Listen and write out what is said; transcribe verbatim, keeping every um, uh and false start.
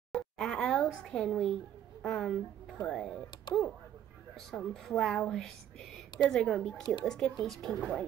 What else can we um put? Ooh, some flowers. Those are gonna be cute. Let's get these pink ones.